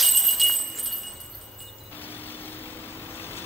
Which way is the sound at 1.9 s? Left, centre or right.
Left.